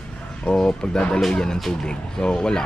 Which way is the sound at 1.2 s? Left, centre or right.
Centre.